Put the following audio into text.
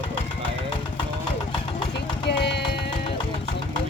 Sib ceg ua ntxhov kuv